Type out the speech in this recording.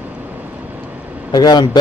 I got them.